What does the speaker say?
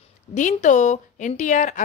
దీంతో ఎన్టీఆర్.